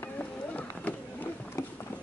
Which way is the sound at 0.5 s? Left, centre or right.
Left.